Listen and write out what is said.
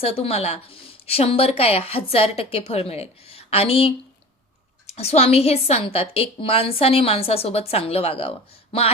तुम्हाला 100 काय 1000% फळ मिळेल. आणि स्वामी हेच सांगतात, एक माणसाने माणसासोबत चांगलं वागावं. मग.